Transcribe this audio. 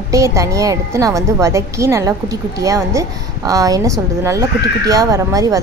முட்டையை தனியாக எடுத்து நான் வந்து வதக்கி நல்லா குட்டி குட்டியாக வந்து என்ன சொல்கிறது, நல்லா குட்டி குட்டியாக வர மாதிரி.